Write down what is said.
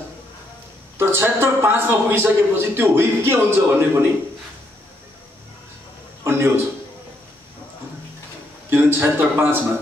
तर 76-5 मा पुगिसकेपछि त्यो व्हिप के हुन्छ भन्ने पनि अन्यल छ, किनभने 76-5 मा।